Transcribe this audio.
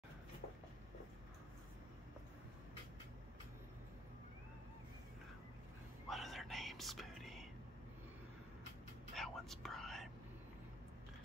What are their names, Spoonie? That one's Prime.